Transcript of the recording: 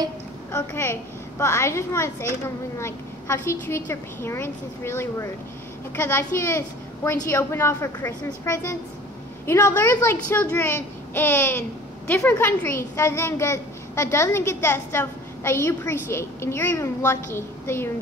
Okay, but I just want to say something like how she treats her parents is really rude. Because I see this when she opened off her Christmas presents. You know, there's like children in different countries that doesn't get that stuff that you appreciate, and you're even lucky that you even